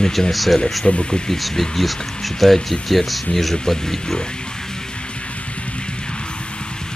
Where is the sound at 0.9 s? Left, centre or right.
Left.